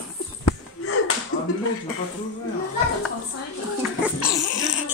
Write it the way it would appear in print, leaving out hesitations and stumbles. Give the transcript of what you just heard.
Ah mais tu vas pas tout ouvrir. 35.